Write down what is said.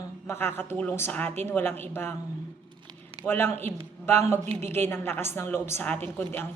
Makakatulong sa atin, walang ibang magbibigay ng lakas ng loob sa atin kundi ang